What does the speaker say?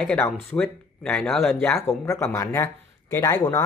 Cái đồng Sui này nó lên giá cũng rất là mạnh ha. Cái đáy của nó.